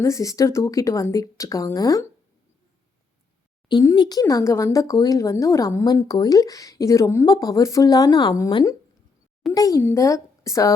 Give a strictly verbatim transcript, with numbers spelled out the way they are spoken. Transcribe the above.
வந்து சிஸ்டர் தூக்கிட்டு வந்துட்டுருக்காங்க. இன்னைக்கு நாங்கள் வந்த கோயில் வந்து ஒரு அம்மன் கோயில். இது ரொம்ப பவர்ஃபுல்லான அம்மன். இந்த ச.